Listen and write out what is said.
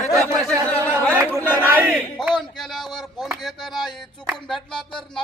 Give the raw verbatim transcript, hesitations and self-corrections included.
Phone केल्यावर phone घेत नाही, चुकून भेटला तर.